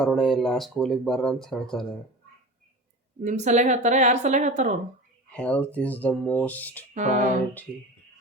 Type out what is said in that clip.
ಕರುಣೆ ಇಲ್ಲ, ಸ್ಕೂಲಿಗೆ ಬರ್ರ ಅಂತ ಹೇಳ್ತಾರೆ. ನಿಮ್ಮ ಸಲಹೆ ಹೇಳ್ತಾರ, ಯಾರ ಸಲಹೆ ಹೇಳ್ತಾರ ಅವ್ರು? Health is the most priority.